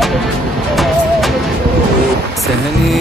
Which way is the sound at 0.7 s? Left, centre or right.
Centre.